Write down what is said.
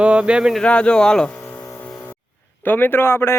તો 2 મિનિટ રાહ જો, હાલો. તો મિત્રો, આપણે.